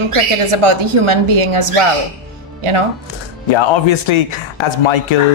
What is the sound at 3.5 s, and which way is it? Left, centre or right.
Speech, left.